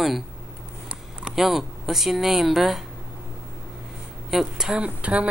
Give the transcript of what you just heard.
Yo, what's your name, bruh? Yo,